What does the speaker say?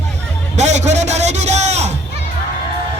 Baik, korang dah ready dah?